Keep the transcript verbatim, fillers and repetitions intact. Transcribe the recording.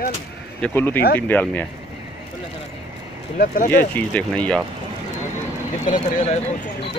ये कुल्लू तीन तीन रियाल में है। ये चीज़ देखना ही आप।